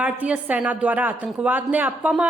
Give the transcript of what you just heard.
ભારતીય સેના દ્વારા આતંકવાદને આપવામાં